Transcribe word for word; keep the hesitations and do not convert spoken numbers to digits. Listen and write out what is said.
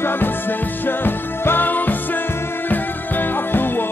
Conversation bouncing off the wall.